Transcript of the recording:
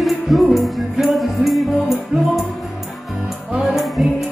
It cool to just sleep on the floor? I don't think.